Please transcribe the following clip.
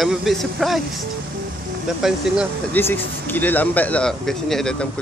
I'm a bit surprised. 8.30. This is kira lambat lah. Biasanya I datang pukul